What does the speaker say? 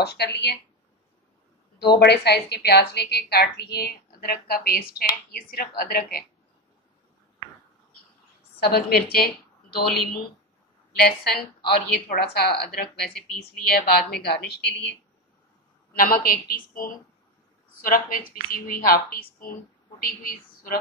Wash कर लिए। दो बड़े साइज़ के प्याज लेके काट लिए। अदरक का पेस्ट है, ये सिर्फ अदरक है। सब्ज़ मिर्चें, 2 लीमू, लहसुन और ये थोड़ा सा अदरक वैसे पीस लिया है बाद में गार्निश के लिए। नमक 1 टीस्पून, सुरख मिर्च पिसी हुई हाफ टी स्पून, कुटी हुई सुरख।